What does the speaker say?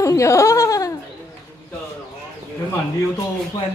Không nhớ. Thế mà đi ô tô quen.